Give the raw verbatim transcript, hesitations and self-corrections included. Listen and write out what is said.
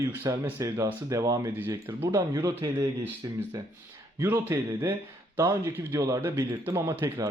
Yükselme sevdası devam edecektir. Buradan Euro T L'ye geçtiğimizde Euro T L'de daha önceki videolarda belirttim ama tekrar.